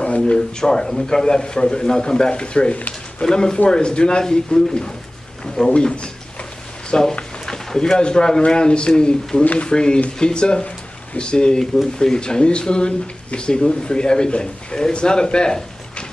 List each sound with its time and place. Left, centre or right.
0.3 s speech: centre